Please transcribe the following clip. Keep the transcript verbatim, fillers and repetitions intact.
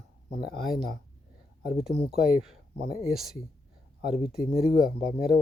মানে আয়না, আরবিতে মুকাইফ মানে এসি, আরবিতে মেরুয়া বা মেরোয়া।